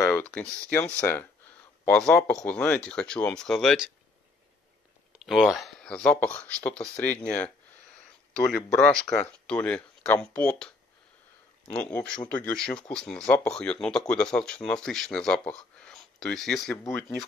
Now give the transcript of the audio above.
Вот консистенция. По запаху, знаете, хочу вам сказать, о, запах что-то среднее, то ли брашка, то ли компот. Ну, в общем, в итоге очень вкусно. Запах идет, но такой достаточно насыщенный запах. То есть, если будет не